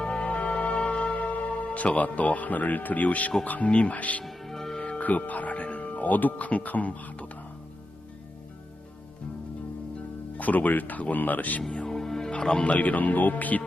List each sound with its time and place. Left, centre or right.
0.0 s music: left
0.3 s music: left
3.4 s speech: left
4.2 s music: centre
4.8 s music: left
5.0 s speech: left
10.3 s speech: left
11.9 s music: centre
12.3 s speech: left
12.8 s speech: left